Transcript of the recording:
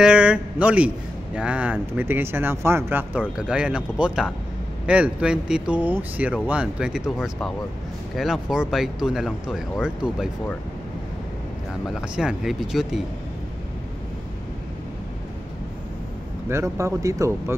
Nolly. Yan, tumitingin siya ng farm tractor kagaya ng Kubota L2201, 22 horsepower. Kaya lang 4x2 na lang to eh, or 2x4. Yan, malakas yan, heavy duty. Meron pa ako dito. Pag